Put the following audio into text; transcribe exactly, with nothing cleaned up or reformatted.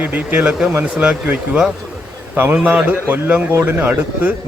ഡീറ്റെയിലൊക്കെ മനസ്സിലാക്കി വയ്ക്കുക. തമിഴ്നാട് കൊല്ലങ്കോടിന് അടുത്ത്.